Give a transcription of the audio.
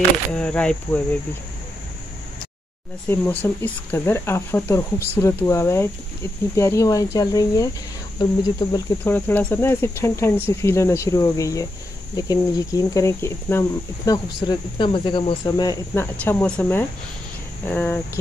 Ripe हुए हुए भी। वैसे मौसम इस कदर आफत और ख़ूबसूरत हुआ हुआ है, इतनी प्यारी हवाएं चल रही हैं और मुझे तो बल्कि थोड़ा थोड़ा सा ना ऐसे ठंड ठंड सी फील होना शुरू हो गई है। लेकिन यकीन करें कि इतना इतना खूबसूरत, इतना मज़े का मौसम है, इतना अच्छा मौसम है कि।